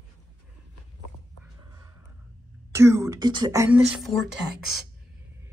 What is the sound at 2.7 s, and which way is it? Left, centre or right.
Speech, centre.